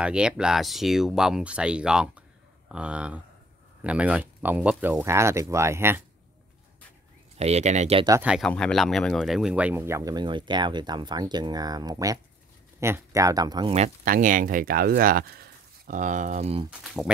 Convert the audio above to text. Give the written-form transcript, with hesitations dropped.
Ghép là siêu bông Sài Gòn. Nè mọi người, bông búp đồ khá là tuyệt vời ha. Thì cây này chơi Tết 2025 nha mọi người, để Nguyên quay một vòng cho mọi người. Cao thì tầm khoảng chừng 1 mét nha, cao tầm khoảng 1 mét, tán ngang thì cỡ 1,5 m.